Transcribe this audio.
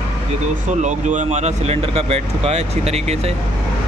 ये दोस्तों लॉक जो है हमारा सिलेंडर का बैठ चुका है अच्छी तरीके से।